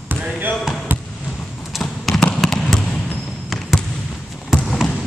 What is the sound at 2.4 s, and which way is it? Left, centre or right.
Trickle, centre.